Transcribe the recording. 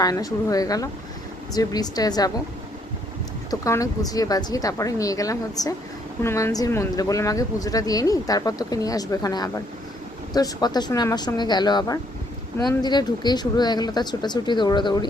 বায়না শুরু হয়ে গেল যে ব্রিজটায় যাব। তোকে অনেক বুঝিয়ে বাজিয়ে তারপরে নিয়ে গেলাম হচ্ছে হনুমানজির মন্দিরে। বললাম আগে পুজোটা দিয়ে নিই, তারপর তোকে নিয়ে আসবো এখানে আবার। তো কথা শুনে আমার সঙ্গে গেল আবার। মন্দিরে ঢুকেই শুরু হয়ে গেল তার ছোটাছুটি, দৌড়াদৌড়ি।